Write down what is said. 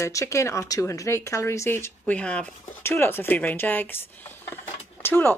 Chicken are 208 calories each. We have 2 lots of free range eggs, 2 lots.